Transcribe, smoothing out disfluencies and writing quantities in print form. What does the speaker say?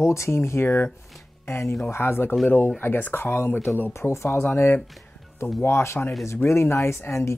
Whole team here, and you know, has like a little, I guess, column with the little profiles on it. The wash on it is really nice, and the